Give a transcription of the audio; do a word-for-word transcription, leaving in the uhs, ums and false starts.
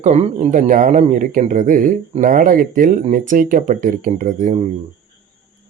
இந்த ஞானம் இருக்கின்றது. நாடகத்தில் நிச்சயிக்கப்பட்டிருக்கின்றது.